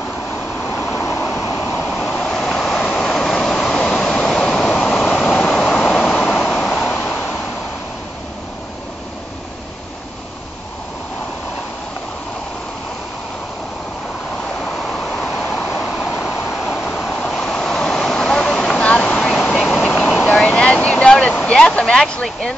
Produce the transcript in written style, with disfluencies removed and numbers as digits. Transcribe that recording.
Hello, this is not a dream pic, Bikini Dari, and as you notice, yes, I'm actually in